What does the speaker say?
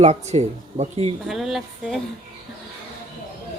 লাগছে বা কি? ভালো লাগছে।